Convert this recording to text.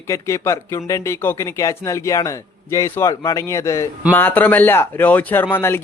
Wicket keeper Quinton ഡീകോക്കിന് catch നൽകിയാണ് ജയ്സ്വാൾ മടങ്ങിയത്. മാത്രമല്ല, രോഹിത് ശർമ്മ നൽകിയ